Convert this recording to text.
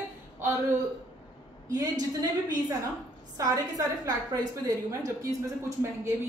और ये जितने भी पीस है ना सारे के सारे फ्लैट प्राइस पे दे रही हूँ मैं, जबकि इसमें से कुछ महंगे भी।